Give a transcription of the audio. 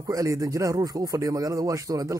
Ku celiyay danjiraha Ruushka u fadhiya magaalada Washington ee dalka.